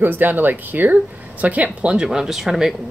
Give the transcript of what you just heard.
Goes down to like here, so I can't plunge it when I'm just trying to make